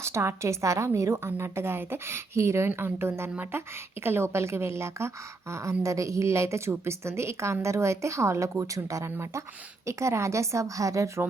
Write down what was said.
Start చేస్తారా మీరు అన్నట్టుగా అయితే హీరోయిన్ అంటుందన్నమాట. ఇక లోపలికి వెళ్ళాక అందరి ఇల్లు అయితే చూపిస్తుంది. ఇక అందరూ అయితే హాల్లో కూర్చుంటారనమాట. ఇక రాజాసాబ్ హర్రర్.